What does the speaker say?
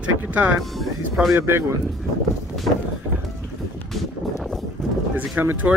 Take your time. He's probably a big one. Is he coming toward?